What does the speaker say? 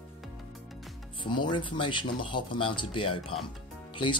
For more information on the hopper-mounted Biopump, please